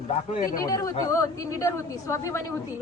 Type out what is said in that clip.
ती निडर होती हो, ती निडर होती, स्वाभिमानी होती.